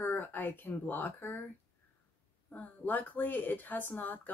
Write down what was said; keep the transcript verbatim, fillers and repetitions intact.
I can block her. Uh, luckily, it has not